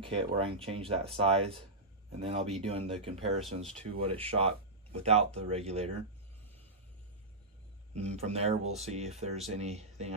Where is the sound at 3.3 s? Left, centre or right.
Centre.